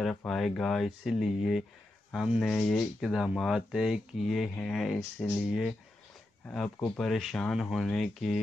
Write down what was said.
तरफ आएगा, इसलिए हमने ये इक़दामात किए हैं। इसलिए आपको परेशान होने की।